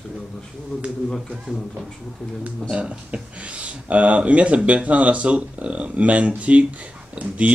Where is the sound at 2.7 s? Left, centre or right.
Right.